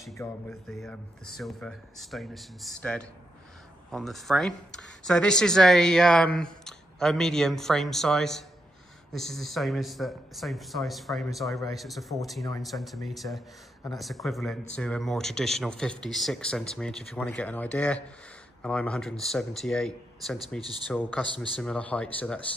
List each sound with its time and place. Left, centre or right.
0.0 s speech: centre